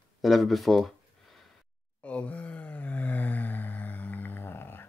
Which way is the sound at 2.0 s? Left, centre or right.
Left.